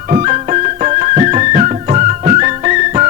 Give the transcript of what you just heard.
(no speech)